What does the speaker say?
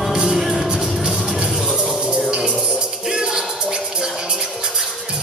For the funky heroes.